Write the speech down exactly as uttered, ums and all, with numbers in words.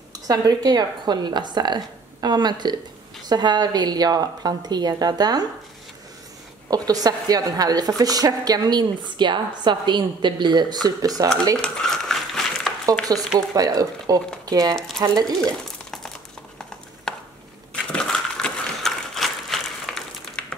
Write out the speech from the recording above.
Sen brukar jag kolla så här. Ja men typ. Så här vill jag plantera den. Och då sätter jag den här i för att försöka minska så att det inte blir supersörligt. Och så skopar jag upp och häller i.